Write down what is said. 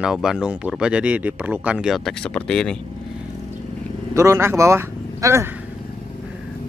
Danau Bandung Purba, jadi diperlukan geotek seperti ini. Turun ah ke bawah. Aduh.